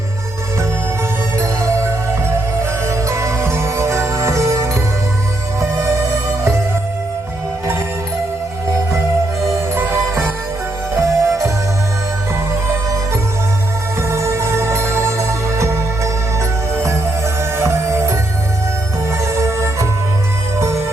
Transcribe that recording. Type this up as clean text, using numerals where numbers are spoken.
(no speech)